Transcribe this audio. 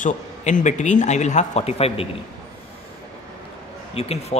So in between I will have 45 degree. You can follow.